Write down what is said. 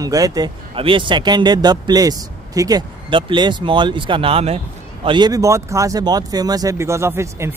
हम गए थे। अभी ये सेकंड है the place, ठीक है, the place mall इसका नाम है। और ये भी बहुत खास है, बहुत फेमस है because of its.